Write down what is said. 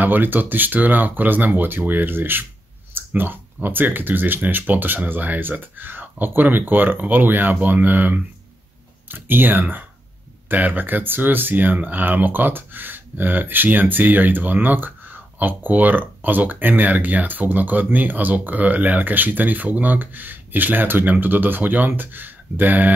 Eltávolított is tőle, akkor az nem volt jó érzés. Na, a célkitűzésnél is pontosan ez a helyzet. Akkor, amikor valójában ilyen terveket szősz, ilyen álmokat, és ilyen céljaid vannak, akkor azok energiát fognak adni, azok lelkesíteni fognak, és lehet, hogy nem tudod, hogy hogyan, de